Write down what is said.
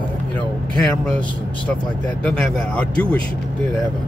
You know, cameras and stuff like that. Doesn't have that. I do wish it did have a